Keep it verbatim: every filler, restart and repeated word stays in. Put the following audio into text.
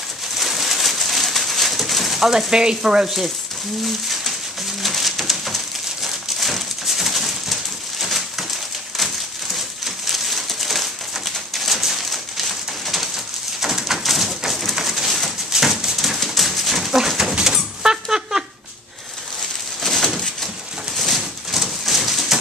Oh, that's very ferocious. Mm.